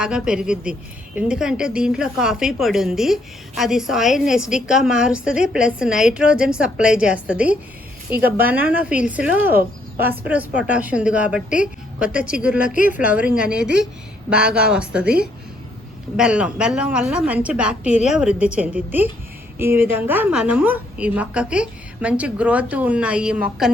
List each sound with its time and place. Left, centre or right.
0.0 s a woman's voice: centre
12.7 s a woman's voice: left
13.1 s a woman's voice: centre